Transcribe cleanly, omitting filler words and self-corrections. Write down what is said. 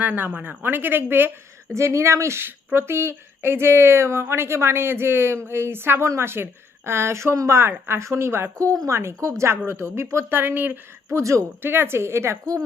না মানা। অনেকে দেখবে যে নিরামিষ প্রতি, এই যে অনেকে মানে যে এই শ্রাবণ মাসের সোমবার আর শনিবার খুব মানে, খুব জাগ্রত বিপত্তারিণীর পুজো, ঠিক আছে, এটা খুব।